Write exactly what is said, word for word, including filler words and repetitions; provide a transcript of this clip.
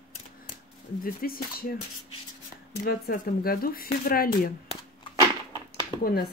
В две тысячи двадцатом году в феврале. Какой у нас